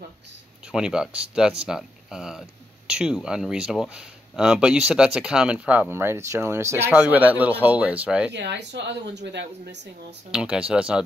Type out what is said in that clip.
Bucks. 20 bucks. That's not too unreasonable. But you said that's a common problem, right? It's generally missing. It's probably where that little hole is, right? Yeah, I saw other ones where that was missing also. Okay, so that's not a